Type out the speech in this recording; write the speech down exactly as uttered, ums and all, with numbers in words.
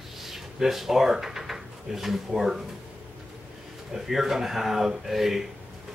This arc is important. If you're gonna have a